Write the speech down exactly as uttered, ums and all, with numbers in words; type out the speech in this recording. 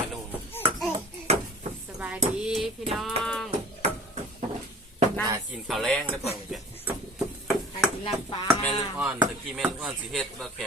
ลูก สบายดีพี่น้อง น่ากินข้าวแรงได้อเพิ่งนี่ ไปกินลาบปลา แม่ลูกอ่อนตะกี้แม่ลูกอ่อนสิเฮ็ดบ่แข